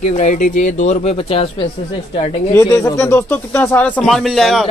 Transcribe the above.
की वैरायटी चाहिए 2 रुपये 50 पैसे से स्टार्टिंग है। ये देख सकते हैं दोस्तों कितना सारा सामान मिल जाएगा।